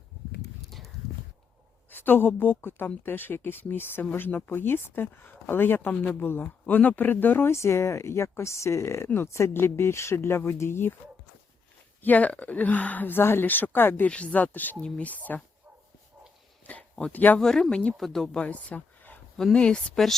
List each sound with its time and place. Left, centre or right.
1.9 s speech: left
7.5 s speech: left
12.0 s speech: left
14.1 s speech: left
14.8 s speech: centre
15.0 s speech: left
17.1 s speech: left
17.4 s speech: centre
17.9 s speech: centre